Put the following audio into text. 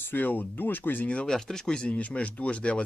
Eu duas coisinhas, aliás três coisinhas, mas duas delas.